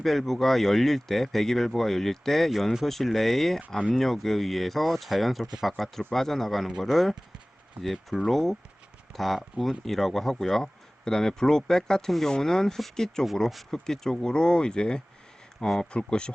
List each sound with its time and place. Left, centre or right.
0.0 s speech: centre
7.8 s speech: right
8.1 s speech: centre